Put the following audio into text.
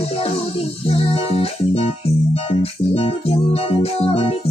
Jauh di sana, ku dengar melodi.